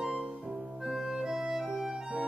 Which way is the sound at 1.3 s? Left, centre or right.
Centre.